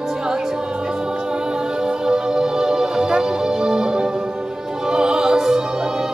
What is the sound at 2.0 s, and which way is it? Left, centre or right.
Music, centre.